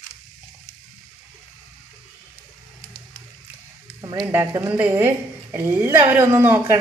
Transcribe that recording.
നമ്മൾ ഉണ്ടാക്കുന്നുണ്ട്, എല്ലാവരും ഒന്ന് നോക്കണം.